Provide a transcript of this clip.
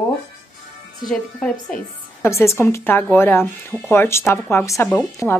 Desse jeito que eu falei pra vocês. Pra vocês como que tá agora o corte, tava com água e sabão. Vamos lá.